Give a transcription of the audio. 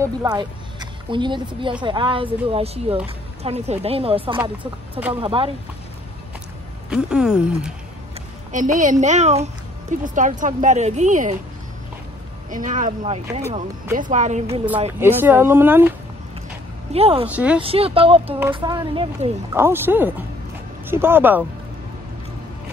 Be like, when you look into Beyonce's eyes, it look like she turned into a demon or somebody took over her body. Mm-mm. And then now people started talking about it again. And now I'm like, damn, that's why I didn't really like Beyonce. Is she an Illuminati? Yeah. She is? She'll throw up the little sign and everything. Oh, shit. She Bobo.